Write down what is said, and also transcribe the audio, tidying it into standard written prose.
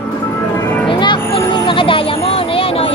Pinakon mo yung mga diamond. Ayan, oh.